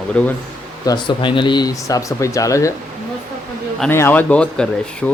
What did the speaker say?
બરોબર. તો આજ તો ફાઇનલી સાફ સફાઈ ચાલે છે અને આવાજ બહુ જ કર રહે. શોર.